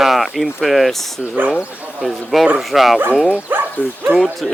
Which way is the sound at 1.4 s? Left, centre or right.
Right.